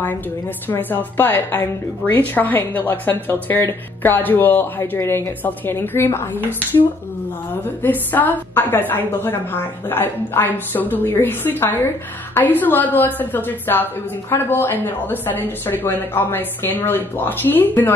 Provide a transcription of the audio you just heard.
I'm doing this to myself, but I'm retrying the Lux Unfiltered Gradual Hydrating Self-Tanning Cream. I used to love this stuff. Guys, I look like I'm high. Like I'm so deliriously tired. I used to love the Lux Unfiltered stuff. It was incredible. And then all of a sudden it just started going like on my skin really blotchy. Even though